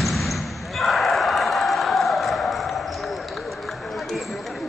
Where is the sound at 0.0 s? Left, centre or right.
Centre.